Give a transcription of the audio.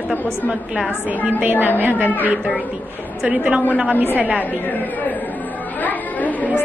Tapos magklase, hintayin namin hanggang 3:30. So, dito lang muna kami sa lobby.